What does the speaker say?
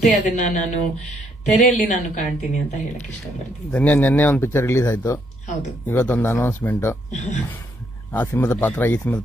ಅದನ್ನ ನಾನು ತೆರೆಯಲ್ಲಿ ನಾನು ಕಾಣ್ತೀನಿ ಅಂತ ಹೇಳಕ್ ಇಷ್ಟಪಡ್ತೀನಿ. ಧನ್ಯ, ನಿನ್ನೆ ಒಂದು ಪಿಕ್ಚರ್ ರಿಲೀಸ್ ಆಯಿತು. ಹೌದು. ಇವತ್ತೊಂದು ಅನೌನ್ಸ್ಮೆಂಟು. ಆ ಸಿನಿಮಾದ ಪಾತ್ರ, ಈ ಸಿನಿಮಾದ.